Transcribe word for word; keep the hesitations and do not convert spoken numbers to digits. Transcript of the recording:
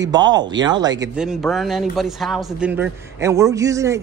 Ball, you know, like it didn't burn anybody's house. It didn't burn. And we're using it.